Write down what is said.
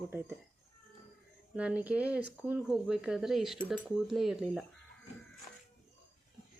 ಬಿಟ್ಟೈತೆ. ನನಗೆ ಸ್ಕೂಲ್ಗೆ ಹೋಗಬೇಕಾದ್ರೆ ಇಷ್ಟುದ್ದ ಕೂದಲೇ ಇರಲಿಲ್ಲ.